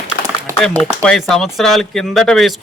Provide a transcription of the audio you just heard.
అంటే 30 సంవత్సరాల కిందట.